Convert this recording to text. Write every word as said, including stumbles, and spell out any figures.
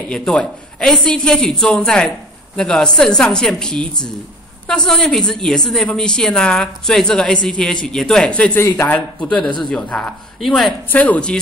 也对，A C T H 作用在那个肾上腺皮质，那肾上腺皮质也是内分泌腺啊，所以这个 A C T H 也对，所以这题答案不对的是只有它，因为催乳激。